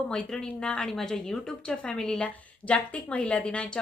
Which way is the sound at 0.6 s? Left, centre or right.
Left.